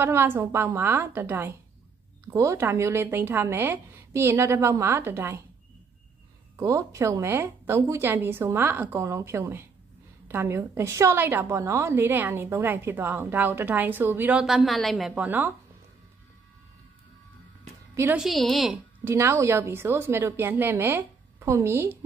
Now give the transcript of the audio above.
ပထမဆုံးပေါက်မှာတတိုင်ကိုဒါမျိုးလေးသိမ်းထားမယ်။ပြီးရင်နောက်တစ်ပေါက်မှာတတိုင်ကိုဖြုတ်မယ်။သုံးခုကြံပြီဆိုမှအကုန်လုံးဖြုတ်မယ်။ဒါမျိုးလျှော့လိုက်တာပေါ့နော်။၄တိုင်ကနေ၃တိုင်ဖြစ်သွားအောင်ဒါကိုတတိုင်ဆိုပြီးတော့သတ်မှတ်လိုက်မယ်ပေါ့နော်။ပြီးလို့ရှိရင်ဒီနားကိုရောက်ပြီဆိုစမဲတို့ပြန်လှည့်မယ်။ဖွင့်ပြီး